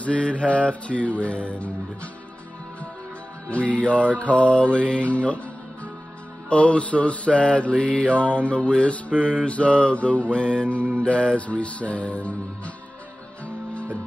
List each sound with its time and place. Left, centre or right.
0.2 s music: left
3.4 s music: left
6.5 s mantra: left
8.5 s music: left
9.1 s mantra: right
9.4 s music: left
10.3 s mantra: left
11.4 s music: left